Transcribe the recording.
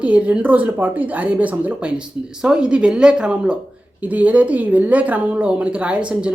2 రోజుల పాటు ఇది అరేబియా సముద్రంలో పయనిస్తుంది. సో ఇది వెళ్ళే క్రమంలో, ఇది ఏదైతే ఈ వెళ్ళే క్రమంలో మనకి రాయలసీమ జిల్లా.